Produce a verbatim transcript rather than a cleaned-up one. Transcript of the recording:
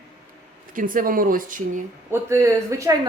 В кінцевому розчині. От, е, звичайна.